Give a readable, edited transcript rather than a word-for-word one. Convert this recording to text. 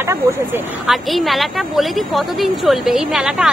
বসেছে। আর এই মেলাটা বলে দিই কতদিন চলবে। এই মেলাটা।